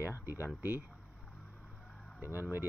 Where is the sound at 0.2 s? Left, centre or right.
Right.